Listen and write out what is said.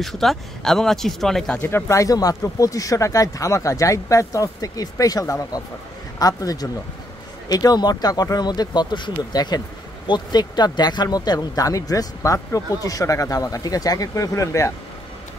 সুতা এবং আছে স্টোনের কাজ। এটার প্রাইসও মাত্র 2500 টাকায় ধামাকা, জাহিদ ভাইয়ের তরফ থেকে স্পেশাল ধামাকা অফার আপনাদের জন্য। এটাও মটকা কটনের মধ্যে কত সুন্দর দেখেন, প্রত্যেকটা দেখার মতো এবং দামি ড্রেস, মাত্র 2500 টাকা ধামাকা, ঠিক আছে। এক এক করে খুলেন ভাইয়া।